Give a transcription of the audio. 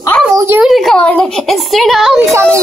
I'm a unicorn, and soon I'll be coming.